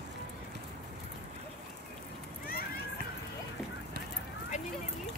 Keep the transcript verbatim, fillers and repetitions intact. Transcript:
I mean, they used.